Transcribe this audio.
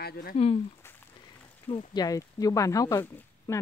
อยู่นะ ลูกใหญ่ อยู่บ้านเฮาก็